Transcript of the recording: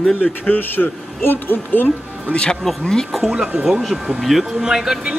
Vanille, Kirsche und, und, und. Und ich habe noch nie Cola Orange probiert. Oh mein Gott, wie